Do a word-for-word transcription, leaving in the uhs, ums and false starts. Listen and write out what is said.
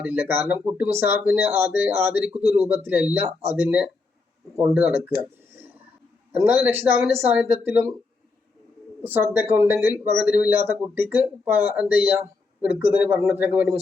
പാടില്ല. കാരണം കുട്ടി മുസാഫിനെ ആദ ആദരിക്കുന്ന രൂപത്തിലല്ല അതിനെ കൊണ്ട് നടക്കുക. എന്നാൽ രക്ഷിതാവിന്റെ സാന്നിധ്യത്തിലും ശ്രദ്ധയൊക്കെ ഉണ്ടെങ്കിൽ വകതിരിവില്ലാത്ത കുട്ടിക്ക് എന്ത് ചെയ്യാം, എടുക്കുന്നതിന് പഠനത്തിനൊക്കെ വേണ്ടി.